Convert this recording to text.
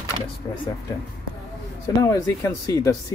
Let's press F10. So now as you can see, the